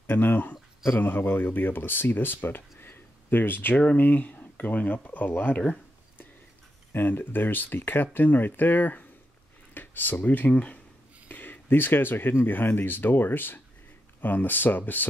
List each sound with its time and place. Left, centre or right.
0.0 s speech: left
6.9 s speech: left
11.2 s a sound: left
12.4 s speech: left